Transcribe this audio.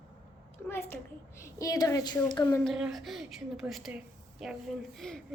Ось такий. І, до речі, у коментарях ще напишіть, як він.